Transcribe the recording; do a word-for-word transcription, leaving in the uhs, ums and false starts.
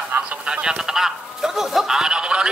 Langsung saja ke tengah. Ada Bung Roni.